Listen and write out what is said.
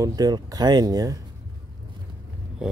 Model kain ya.